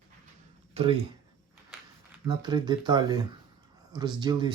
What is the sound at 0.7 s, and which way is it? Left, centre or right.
Speech, right.